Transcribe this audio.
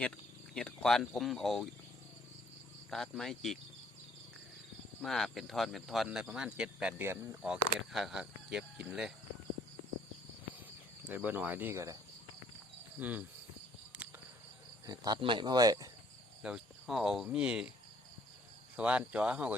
เห็ดขอนผมเอา ตัดไม้จิก มาเป็นท่อนเป็นท่อนได้ประมาณ 7-8 เดือนมันออกเห็ดคักๆ เก็บกินเลย ได้บ่น้อยดีก็ได้ ให้ตัดไม้มาไว้ แล้วเฮาเอามีสว่านเจาะ เฮาก็